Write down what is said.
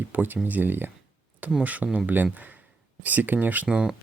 І потім зільє. Тому що, ну, блін, всі, звісно,